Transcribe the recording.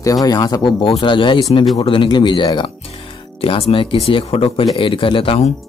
हो यहाँ से आपको बहुत सारा जो है इसमें भी फोटो देखने के लिए मिल जाएगा। तो यहाँ से मैं किसी एक फोटो को पहले ऐड कर लेता हूँ।